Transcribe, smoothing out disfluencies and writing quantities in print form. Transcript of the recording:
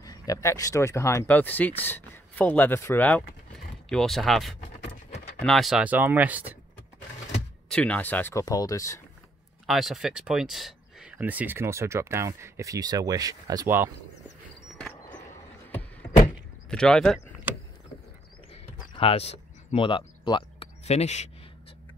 You have extra storage behind both seats, full leather throughout. You also have a nice sized armrest, two nice sized cup holders, ISOFIX points, and the seats can also drop down if you so wish as well. The driver has more of that black finish.